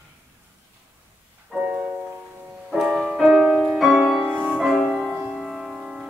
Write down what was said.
(no speech)